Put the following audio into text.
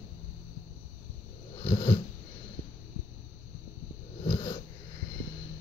(no speech)